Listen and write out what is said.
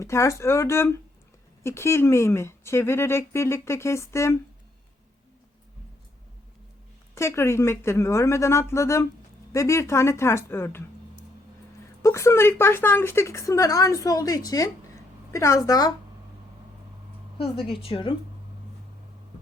Ters ördüm. 2 ilmeğimi çevirerek birlikte kestim. Tekrar ilmeklerimi örmeden atladım ve bir tane ters ördüm. Bu kısımlar ilk başlangıçtaki kısımların aynısı olduğu için biraz daha hızlı geçiyorum.